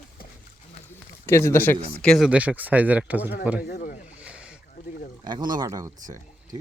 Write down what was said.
KG দশেক সাইজের একটা ঝুলি পরে। এখনো ভাটা হচ্ছে। ঠিক।